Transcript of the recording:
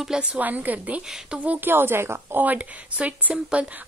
Plus 1 कर दें तो वो क्या हो जाएगा, odd. So it's simple.